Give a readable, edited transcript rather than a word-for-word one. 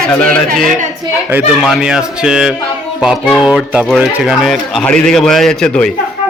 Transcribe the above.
Salad আছে, এই তো মানি আসছে, পাঁপড়, তারপরে সেখানে হাঁড়ি থেকে বোঝা যাচ্ছে দই।